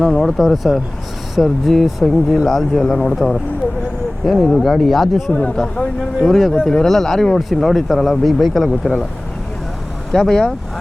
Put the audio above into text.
ನೋಡ್ತಾವ್ರೆ sir, Sarji ಸಂಜಿ ಲಾಲ್ಜಿ ಎಲ್ಲ ನೋಡ್ತಾವ್ರೆ. ಏನಿದು ಗಾಡಿ ಯಾವ ದೇಶದ್ದು ಅಂತ ಇವರಿಗೆ ಗೊತ್ತಿಲ್ಲ. ಇವರೆಲ್ಲ ಲಾರಿ ಓಡಿಸಿ ನೋಡಿತಾರಲ್ಲ, ಬೈಕೆಲ್ಲ ಗೊತ್ತಿರಲ್ಲ. ಕ್ಯಾ ಭಯ್ಯ?